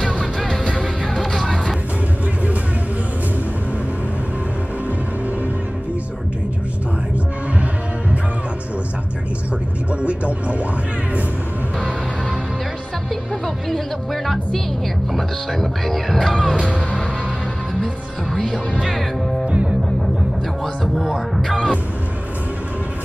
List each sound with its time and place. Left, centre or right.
0.0 s music: centre
10.0 s music: right
13.7 s music: centre
19.4 s music: right
20.6 s music: centre